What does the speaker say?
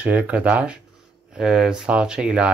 Kadar salça ilave.